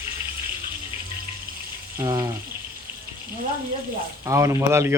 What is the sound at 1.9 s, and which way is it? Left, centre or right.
Speech, centre.